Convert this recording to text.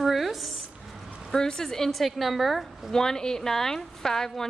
Bruce. Bruce's intake number 18951.